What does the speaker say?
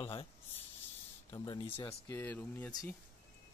হয়। তো আমরা নিচে আজকে রুম নিয়েছি।